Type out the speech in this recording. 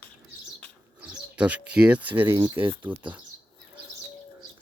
Пташки цвірінькають тут.